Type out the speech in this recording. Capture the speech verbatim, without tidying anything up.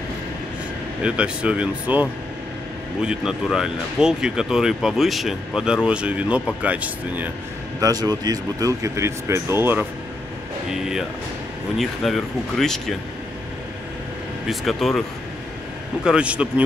Это все винцо будет натуральное. Полки, которые повыше, подороже, вино покачественнее. Даже вот есть бутылки тридцать пять долларов. И у них наверху крышки, без которых, ну, короче, чтоб не